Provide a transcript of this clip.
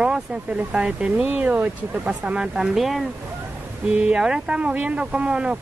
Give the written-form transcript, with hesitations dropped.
Rosenfeld está detenido, Chito Pasamán también. Y ahora estamos viendo cómo nos